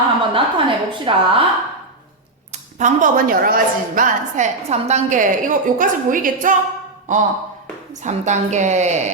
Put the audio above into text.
한번 나타내 봅시다. 방법은 여러 가지지만 3단계 이거 요까지 보이겠죠? 3단계.